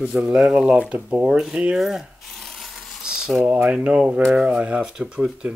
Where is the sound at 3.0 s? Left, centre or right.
Centre.